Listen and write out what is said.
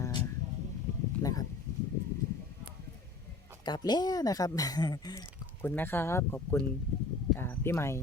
นะครับ กลับแล้วนะครับ ขอบคุณนะครับ ขอบคุณ พี่ใหม่